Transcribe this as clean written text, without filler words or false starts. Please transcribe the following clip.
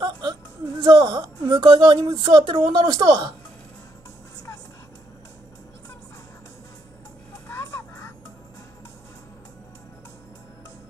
じゃあ、向かい側に座ってる女の人は。もしかして、泉さんのお母様？